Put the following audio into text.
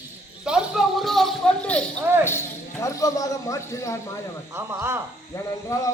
சர்ப்ப உருவம் கொண்டு சர்ப்பமாக மாற்றினார் மாயவன். ஆமா. ஏனென்றால்.